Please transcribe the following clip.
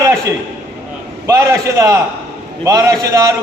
1200, 1210, 1210.